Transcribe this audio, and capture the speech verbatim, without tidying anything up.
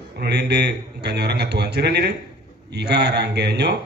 Bono rende nkanyora ng'a twancheranire iga arangenyo.